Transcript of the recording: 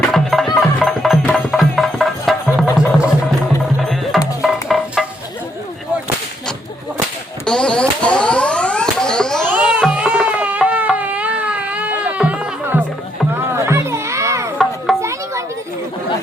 சனி கொண்டுக்குது.